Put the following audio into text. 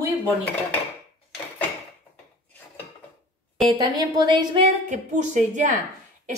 Muy bonita. También podéis ver que puse ya.